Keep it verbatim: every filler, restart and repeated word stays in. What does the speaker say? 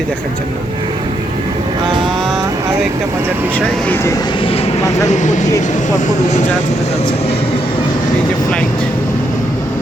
দেখার জন্য। আরও একটা মজার বিষয়, এই যে মাথার উপর দিয়ে একটু পরপর উড়োজাহাজ উড়ে যাচ্ছে, এই যে ফ্লাইট।